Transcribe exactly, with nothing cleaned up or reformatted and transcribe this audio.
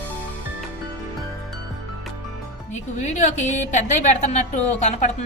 మీకు వీడియోకి పెద్దవి పెడుతున్నట్టు కనపడుతుంది.